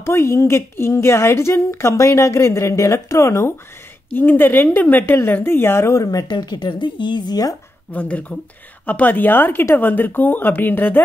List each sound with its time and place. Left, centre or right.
0.0 s a woman's voice: left
4.1 s speech: left
7.9 s speech: centre